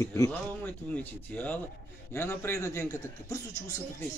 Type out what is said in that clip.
Ела, бе, моето момиче, ела. Я направи на Денка така. Бързо, че усата влезе.